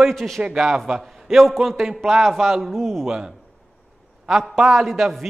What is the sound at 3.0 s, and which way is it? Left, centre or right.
Speech, centre.